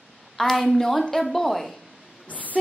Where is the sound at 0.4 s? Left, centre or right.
Centre.